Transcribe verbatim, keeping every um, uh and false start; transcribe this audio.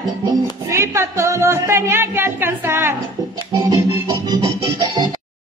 Si pa' todos tenía que alcanzar.